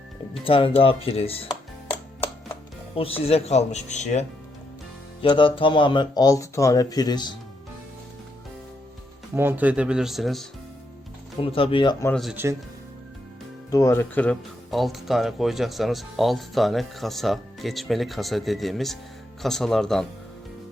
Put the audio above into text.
Bir tane daha priz. Bu size kalmış bir şeye. Ya da tamamen 6 tane priz monte edebilirsiniz. Bunu tabii yapmanız için duvarı kırıp 6 tane koyacaksanız 6 tane kasa, geçmeli kasa dediğimiz kasalardan.